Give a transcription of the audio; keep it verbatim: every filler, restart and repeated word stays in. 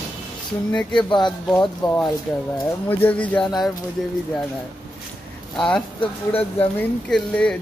सुनने के बाद बहुत बवाल कर रहा है, मुझे भी जाना है, मुझे भी जाना है। आज तो पूरा जमीन के लिए।